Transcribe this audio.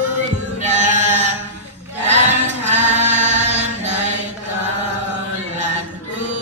Bunda dan handai tolanku.